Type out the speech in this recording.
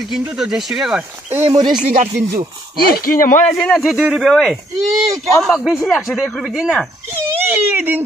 किन्छु त जेसुकै गर। ए म रेस्लिङ कार्ड किन्छु। ए किन मलाई दिन त्यो 2 रुपियाँ ओए। अम्बक बेसी लाग्छ त 1 रुपियाँ दिन। ए।